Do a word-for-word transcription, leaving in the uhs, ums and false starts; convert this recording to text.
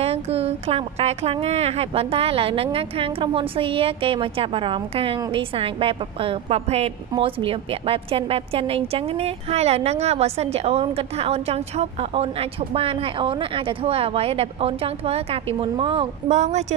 ងគឺខ្លាំងបកែខ្លាំងណាស់ហើយប៉ុន្តែឥឡូវហ្នឹងខាងក្រុមហ៊ុនស៊ីគេមកចាប់អារម្មណ៍ខាង design បែបប្រភេទម៉ូដសម្លៀកបំពាក់បែបចិនបែបចិនអីអញ្ចឹងណាហើយឥឡូវហ្នឹងបើសិនជាអូនគិតថាអូនចង់ឈប់អូនអាចឈប់បានហើយអូនអាចទៅធ្វើអ្វីដែលអូនចង់ធ្វើកាលពីមុនមកបងជឿ។